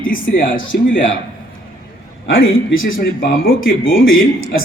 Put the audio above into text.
तिसऱ्या, शिवल्या आणि विशेष म्हणजे बांबो के बोंबील.